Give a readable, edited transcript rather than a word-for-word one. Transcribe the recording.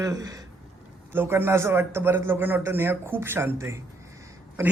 लोकांना असं वाटतं, बऱ्याच लोकांना वाटतं नेहा खूप शांत आहे. पण.